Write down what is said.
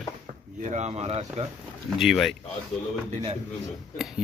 ये रहा हमारा आज का जी भाई डिनर।